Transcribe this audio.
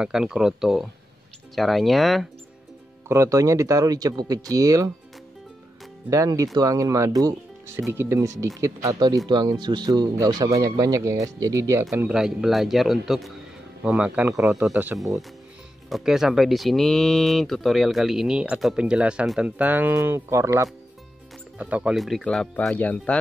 Makan kroto. Caranya, krotonya ditaruh di cepuk kecil dan dituangin madu sedikit demi sedikit atau dituangin susu, nggak usah banyak-banyak ya guys. Jadi dia akan belajar untuk memakan kroto tersebut. Oke, sampai di sini tutorial kali ini atau penjelasan tentang korlap atau kolibri kelapa jantan.